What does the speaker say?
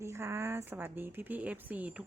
ดีค่ะ สวัสดีพี่พี่ FC ทุก